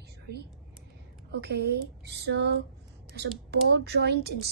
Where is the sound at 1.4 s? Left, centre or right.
Right.